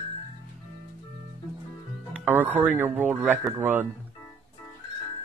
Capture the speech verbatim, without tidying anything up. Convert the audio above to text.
I'm recording a world record run.